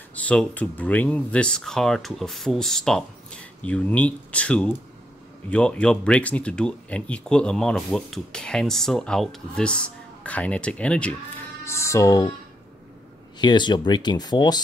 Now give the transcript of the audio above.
So to bring this car to a full stop, you need to, your brakes need to do an equal amount of work to cancel out this kinetic energy. So here's your braking force.